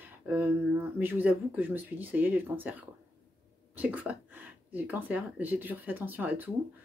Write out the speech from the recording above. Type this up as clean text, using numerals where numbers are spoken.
Mais je vous avoue que je me suis dit, ça y est, j'ai le cancer, quoi. C'est quoi? J'ai le cancer. J'ai toujours fait attention à tout.